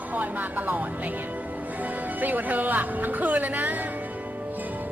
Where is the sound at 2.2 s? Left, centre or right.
Right.